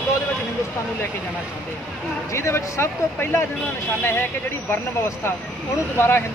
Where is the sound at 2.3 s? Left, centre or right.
Left.